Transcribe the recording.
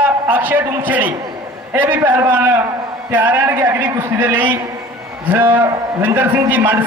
अक्षय डूमछेड़ी, ये भी पहलवान तैयार रहणगे अगली कुश्ती दे लई। जसविंदर सिंह जी मंड।